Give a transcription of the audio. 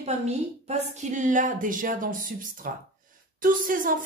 Pas mis parce qu'il l'a déjà dans le substrat. Tous ces enfants.